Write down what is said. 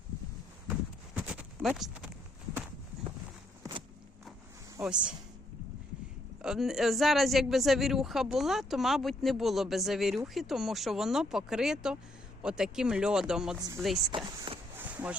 Бачите? Ось. Зараз, якби завірюха була, то, мабуть, не було би завірюхи, тому що воно покрито отаким льодом от зблизька. Може.